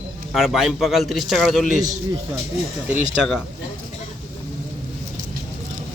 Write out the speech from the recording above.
আর বাইম পাকাল 30 টাকা না 40? 30 টাকা।